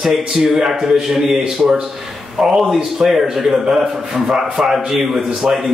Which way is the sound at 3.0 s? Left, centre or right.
Right.